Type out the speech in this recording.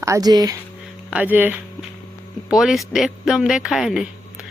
આજે પોલીસ એકદમ દેખાય ને.